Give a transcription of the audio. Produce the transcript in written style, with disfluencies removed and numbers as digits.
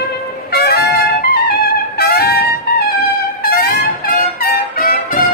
(no speech)